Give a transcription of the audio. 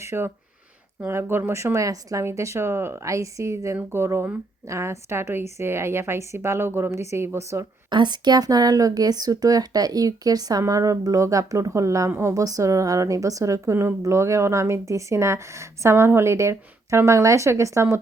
গরমর সময় আছলাম, ই দেশো আইছি যেন গরম স্টার্ট অইছে, আইয়া পাইছি ভালো গরম দিছে ই বছর। আজকে আপনারার লগে ছোটো একটা ইউকের সামারর ব্লগ আপলোড করলাম ও বছরর, কারণ ই বছরর কুনু ব্লগ এখনো আমি দিছি না সামার হলিডের, কারণ বাংলাদেশো গেছলাম।